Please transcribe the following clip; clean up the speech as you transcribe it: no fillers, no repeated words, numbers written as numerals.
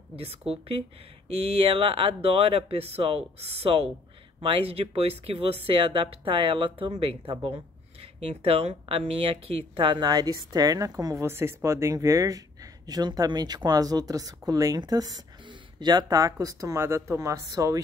Desculpe. E ela adora, pessoal, sol, mas depois que você adaptar ela também, tá bom? Então, a minha aqui tá na área externa, como vocês podem ver, juntamente com as outras suculentas. Já tá acostumada a tomar sol e